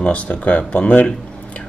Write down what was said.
У нас такая панель.